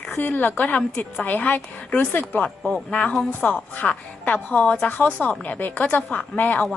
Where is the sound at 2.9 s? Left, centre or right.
Left.